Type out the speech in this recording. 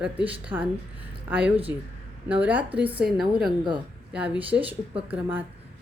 प्रतिष्ठान आयोजित नवरात्रीचे नऊ रंग या विशेष उपक्रमात.